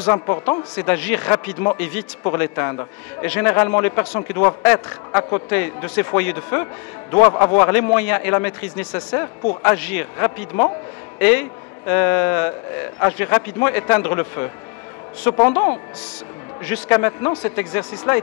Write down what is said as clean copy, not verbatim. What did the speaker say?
Important, c'est d'agir rapidement et vite pour l'éteindre. Et généralement, les personnes qui doivent être à côté de ces foyers de feu doivent avoir les moyens et la maîtrise nécessaires pour agir rapidement et éteindre le feu. Cependant, jusqu'à maintenant, cet exercice-là.